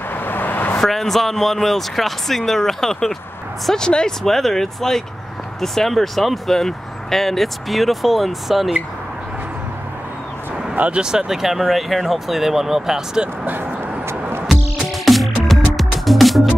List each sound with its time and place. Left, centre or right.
0.1 s vehicle: left
0.7 s speech: centre
10.8 s speech: centre
14.5 s music: centre